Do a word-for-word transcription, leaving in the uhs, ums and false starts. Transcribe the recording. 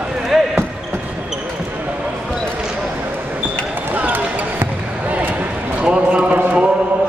Court number four.